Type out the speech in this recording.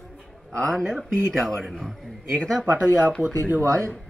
ආන්න අර පිහිටා වඩනවා. ඒක තමයි පඨවි ආපෝ තේජෝ වායු.